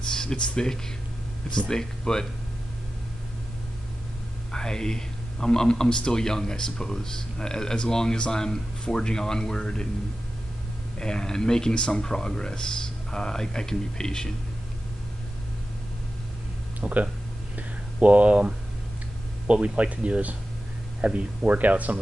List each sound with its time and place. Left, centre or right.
0.1 s speech: centre
4.5 s speech: centre
11.0 s speech: centre
16.8 s speech: right
21.5 s speech: right